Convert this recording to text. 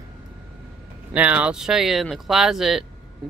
Now, I'll show you in the closet.